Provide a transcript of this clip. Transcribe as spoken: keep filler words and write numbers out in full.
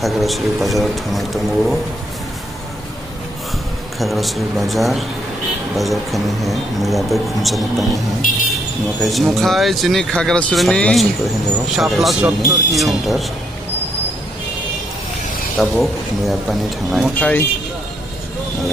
Khagrasari bazar thangnai tongo. Khagrasari bazar bazar khainai he muya bai khumsani painai he. Mukhai chini Khagrasari ni Shapla Chottor center. Tabuk muya painai thangnai. Mukhai.